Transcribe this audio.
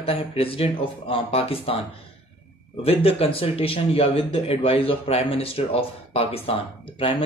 है President of Pakistan with the consultation या with the advice of Prime Minister of Pakistan. Prime